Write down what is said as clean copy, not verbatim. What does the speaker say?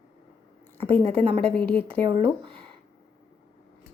അപ്പോൾ ഇന്നത്തെ നമ്മുടെ വീഡിയോ ഇത്രയേ ഉള്ളൂ.